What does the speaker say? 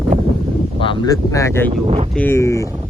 ความลึกน่าจะอยู่ที่